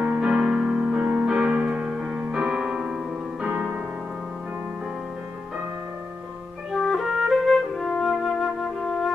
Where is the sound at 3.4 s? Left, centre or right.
Right.